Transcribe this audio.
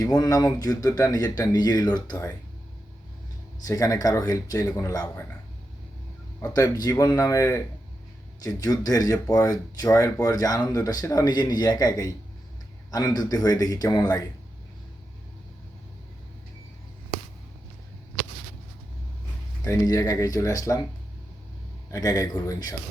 জীবন নামক যুদ্ধটা নিজেরটা নিজেরই লড়তে হয়, সেখানে কারো হেল্প চাইলে কোনো লাভ হয় না। অতএব জীবন নামে যে যুদ্ধের যে জয়ের পর যে আনন্দটা, সেটাও নিজে নিজে একা একাই আনন্দিত হয়ে দেখি কেমন লাগে। তাই নিজে একা একাই চলে আসলাম, একা একাই ঘুরবো ইনশাল্লাহ।